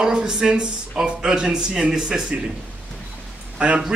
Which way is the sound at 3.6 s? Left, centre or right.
Centre.